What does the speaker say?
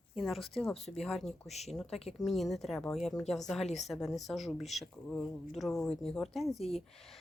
І наростила б собі гарні кущі. Ну, так як мені не треба, я взагалі в себе не сажу більше деревовидної гортензії.